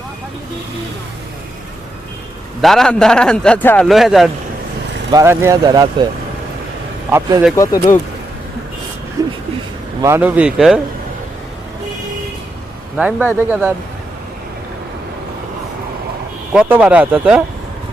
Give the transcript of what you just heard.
দাঁড়ান দাঁড়ান চাচা, লয়ে যান, ভাড়া নিয়ে যান আছে। আপনি যে কতটুক মানবিক, হ্যাঁ? নাইম ভাই দেখে যান। কত ভাড়া চাচা?